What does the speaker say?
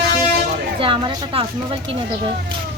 যে আমার একটা টাচ মোবাইল কিনে দেবে।